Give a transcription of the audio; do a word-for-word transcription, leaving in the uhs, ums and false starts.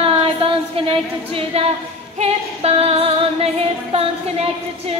Thigh bone's connected to the hip bone, the hip bone's connected to